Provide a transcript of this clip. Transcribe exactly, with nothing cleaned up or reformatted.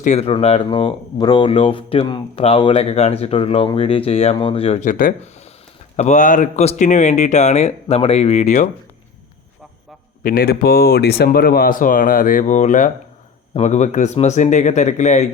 ചെയ്തിട്ടുണ്ടായിരുന്നു, bro ലോഫ്റ്റും പ്രാവുകളെയൊക്കെ കാണിച്ചിട്ടൊരു long video ചെയ്യാമോ എന്ന് ചോദിച്ചിട്ട്. അപ്പോൾ ആ റിക്വസ്റ്റിന് വേണ്ടിയിട്ടാണ് നമ്മുടെ ഈ വീഡിയോ. പിന്നെ ഇതിപ്പോൾ ഡിസംബർ മാസമാണ്, അതേപോലെ നമുക്കിപ്പോൾ ക്രിസ്മസിന്റെയൊക്കെ തിരക്കിലായിരിക്കും.